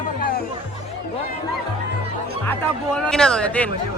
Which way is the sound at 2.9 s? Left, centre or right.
Centre.